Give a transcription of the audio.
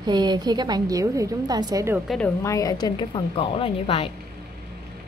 Thì khi các bạn diễu thì chúng ta sẽ được cái đường may ở trên cái phần cổ là như vậy.